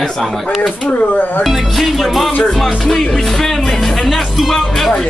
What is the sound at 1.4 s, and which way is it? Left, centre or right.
Music, centre.